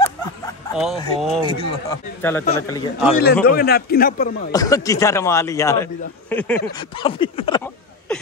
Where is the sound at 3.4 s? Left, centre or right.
Left.